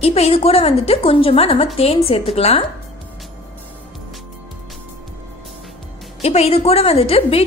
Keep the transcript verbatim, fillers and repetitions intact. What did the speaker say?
இப்போ இது கூட வந்துட்டு கொஞ்சமாக நம்ம தேன் சேர்த்துக்கலாம். இப்போ இது கூட வந்துட்டு பீட்